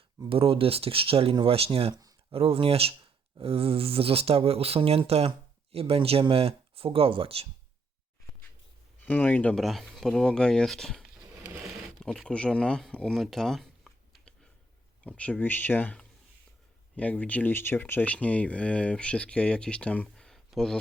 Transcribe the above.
Brudy z tych szczelin właśnie również zostały usunięte i będziemy fugować. No i dobra, podłoga jest odkurzona, umyta. Oczywiście, jak widzieliście wcześniej, wszystkie jakieś tam